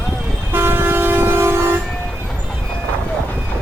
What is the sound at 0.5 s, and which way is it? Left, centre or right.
Vehicle, right.